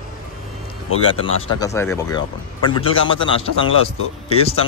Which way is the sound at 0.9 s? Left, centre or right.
Centre.